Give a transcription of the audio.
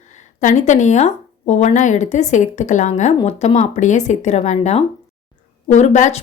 தனித்தனியாக ஒவ்வொன்றா எடுத்து சேர்த்துக்கலாங்க. மொத்தமாக அப்படியே சேர்த்துட வேண்டாம். ஒரு பேட்ச்.